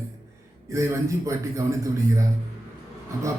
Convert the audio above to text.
இதை வஞ்சி பாட்டி கவனித்து விடுகிறார். அப்பா.